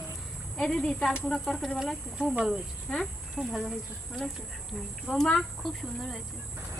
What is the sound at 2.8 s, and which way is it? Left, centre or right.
Speech, centre.